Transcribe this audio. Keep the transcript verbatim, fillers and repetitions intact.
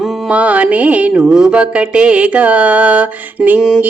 అమ్మా నేను ఒకటేగా నింగి.